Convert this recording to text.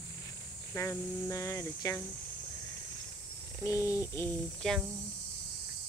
まんまるちゃん、みーちゃん。